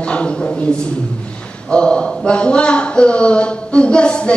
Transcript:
HAM di provinsi. Bahwa tugas